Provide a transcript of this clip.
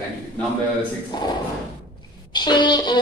Thank you. Number 6. She.